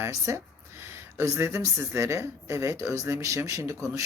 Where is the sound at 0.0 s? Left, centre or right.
Right.